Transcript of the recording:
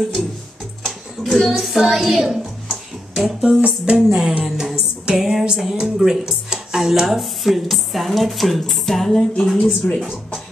You. Good for you. Apples, bananas, pears and grapes. I love fruit salad, fruit salad is great.